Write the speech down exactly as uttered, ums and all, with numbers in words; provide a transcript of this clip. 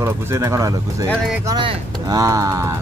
Kalau Guse nek kono lho Guse. Kono. Nah.